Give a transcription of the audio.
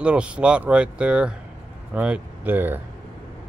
Little slot right there, right there.